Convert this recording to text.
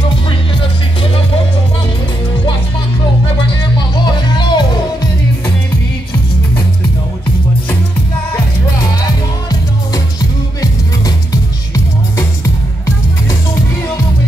No freak in the sheets when I work to my wash my clothes, never air my laundry. Oh, It may be too soon to know just what you like. That's right. I wanna know what you've been through. She won't. It's so real the way.